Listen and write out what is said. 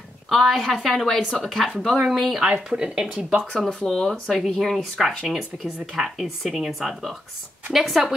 I have found a way to stop the cat from bothering me. I've put an empty box on the floor, so if you hear any scratching, it's because the cat is sitting inside the box. Next up, we